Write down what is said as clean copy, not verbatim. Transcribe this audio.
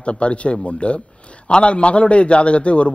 பரிச்சயம் உண்டு. ஆனால் மகளுடைய ஜாதகத்தை ஒரு